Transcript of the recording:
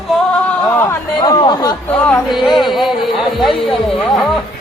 মনের মতন রে।